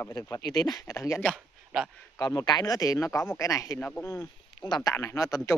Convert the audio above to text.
Vệ thực vật uy tín này, người ta hướng dẫn cho. Đó. Còn một cái nữa thì nó có một cái này thì nó cũng cũng tạm tạm này, nó tầm trung.